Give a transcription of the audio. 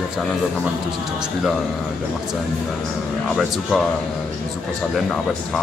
Auf der anderen Seite haben wir natürlich einen Topspieler, der macht seine Arbeit super, ein super Talent, arbeitet hart.